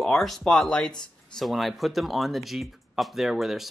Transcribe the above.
Are spotlights, so when I put them on the Jeep up there where they're